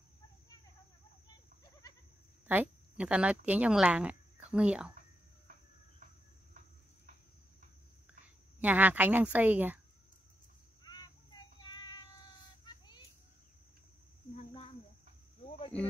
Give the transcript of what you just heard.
Đấy, người ta nói tiếng trong làng ấy, không hiểu. Nhà Hà Khánh đang xây kìa. Ừ.